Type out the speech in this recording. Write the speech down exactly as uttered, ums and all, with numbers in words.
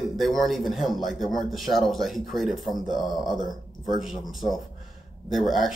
They weren't even him. Like, they weren't the shadows that he created from the uh, other versions of himself. They were actually.